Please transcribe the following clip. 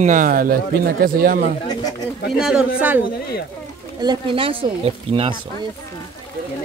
La espina, ¿qué se llama? Espina dorsal. El espinazo. Espinazo. Eso.